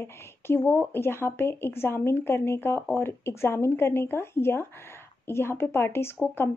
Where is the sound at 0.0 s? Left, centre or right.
Left.